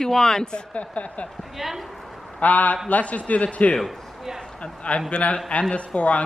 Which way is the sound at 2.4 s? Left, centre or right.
Left.